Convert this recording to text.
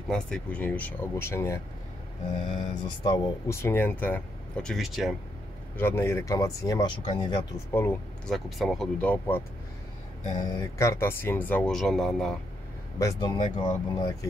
15, później już ogłoszenie zostało usunięte. Oczywiście żadnej reklamacji nie ma, szukanie wiatru w polu, zakup samochodu do opłat, karta SIM założona na bezdomnego albo na jakiegoś.